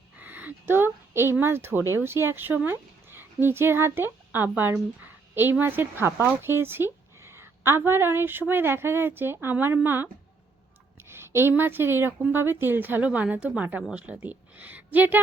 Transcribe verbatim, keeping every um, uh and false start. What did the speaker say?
তো এই মাছ ধরেওছি এক সময় নিজের হাতে, আবার এই মাছের ভাপাও খেয়েছি। আবার অনেক সময় দেখা গেছে আমার মা এই মাছের এরকমভাবে তেল ঝালও বানাতো বাটা মশলা দিয়ে, যেটা।